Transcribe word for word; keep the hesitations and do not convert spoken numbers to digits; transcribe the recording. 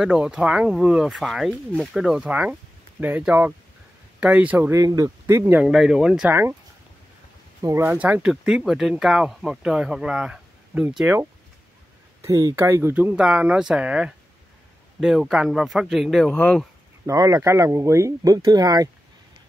Cái độ thoáng vừa phải, một cái độ thoáng để cho cây sầu riêng được tiếp nhận đầy đủ ánh sáng, một là ánh sáng trực tiếp ở trên cao mặt trời hoặc là đường chéo, thì cây của chúng ta nó sẽ đều cành và phát triển đều hơn. Đó là cách làm của Quý. Bước thứ hai.